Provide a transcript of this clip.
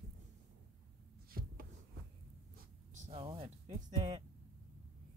So I had to fix that.